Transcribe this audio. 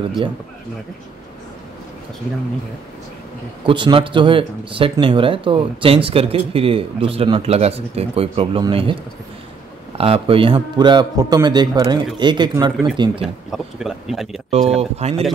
दिया। कुछ नट जो है सेट नहीं हो रहा है तो चेंज करके फिर दूसरा नट लगा सकते हैं, कोई प्रॉब्लम नहीं है। आप यहाँ पूरा फोटो में देख पा रहे हैं, एक एक नट में तीन तीन। तो फाइनली।